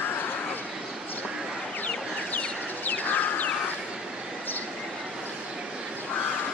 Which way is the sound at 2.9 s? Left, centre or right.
Left.